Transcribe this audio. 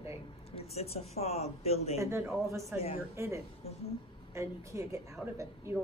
It's a fog building. And then all of a sudden you're in it and you can't get out of it. You don't.